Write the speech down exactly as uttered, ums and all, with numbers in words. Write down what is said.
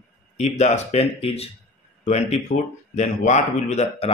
If the span is twenty foot, then what will be the